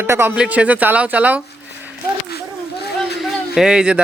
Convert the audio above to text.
একটা কমপ্লিট শেষে চালাও চালাও। এই যে।